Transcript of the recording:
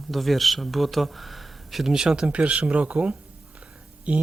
Do wiersza. Było to w 1971 roku. I